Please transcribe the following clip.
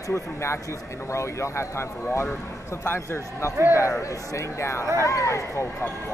2 or 3 matches in a row, you don't have time for water. Sometimes there's nothing better than sitting down and having a nice cold cup of water.